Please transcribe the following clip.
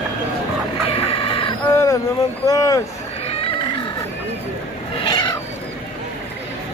18.